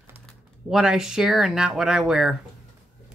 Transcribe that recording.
What I share and not what I wear.